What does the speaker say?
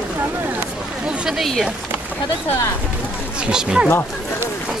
我不晓得伊，他得车啊。 Excuse me. No.